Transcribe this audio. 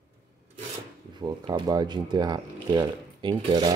Vou acabar de inteirar.